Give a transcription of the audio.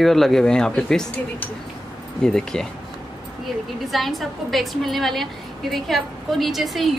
लगे हुए हैं यहाँ पे पीस। ये देखिए, ये देखिए डिजाइन आपको बेस्ट मिलने वाले हैं। ये देखिए आपको नीचे से।